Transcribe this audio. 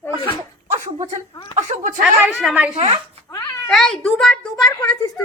অসভ্য, অসভ্য ছেলে, অসভ্য ছেলে। মারিস না, মারিস না। এই দুবার দুবার করেছিস তুই।